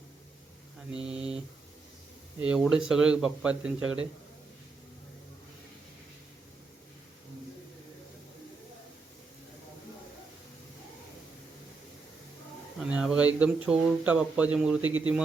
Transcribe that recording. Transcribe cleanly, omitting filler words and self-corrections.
आणि एवढे सगळे बाप्पा आहेत त्यांच्याकडे. आणि हा बघा एकदम छोटा बाप्पाची मूर्ती किती.